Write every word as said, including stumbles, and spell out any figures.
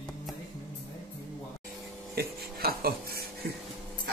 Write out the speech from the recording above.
Make me, make me.